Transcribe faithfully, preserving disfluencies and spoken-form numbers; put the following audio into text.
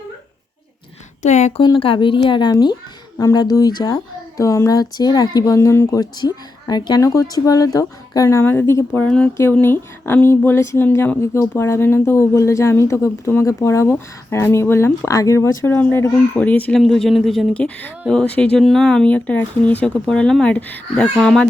তো এখন কাবেরী আর আমি, আমরা দুই যা, তো আমরা হচ্ছে রাখি বন্ধন করছি। আর কেন করছি বলো তো? কারণ আমাদের দিকে পড়ানোর কেউ নেই। আমি বলেছিলাম যে আমাকে কেউ পড়াবে না, তো ও বললো যে আমি তোকে তোমাকে পড়াবো। আর আমি বললাম আগের বছরও আমরা এরকম পড়িয়েছিলাম দুজনে দুজনকে, তো সেই জন্য আমি একটা রাখি নিয়ে এসে ওকে পড়ালাম। আর দেখো আমার।